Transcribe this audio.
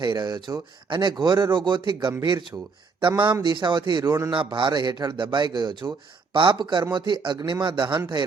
થઈ રહ્યો છું અને ઘોર રોગોથી ગંભીર છું. તમામ દિશાઓથી ઋણના ભાર હેઠળ દબાઈ ગયો છું. પાપ કર્મોથી અગ્નિમાં દહન થઈ.